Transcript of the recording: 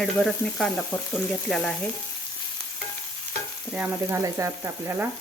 मिनिटभरच मी कांदा परतून घेतलेला आहे. तर यामध्ये घालायचं आहे आता आपल्याला.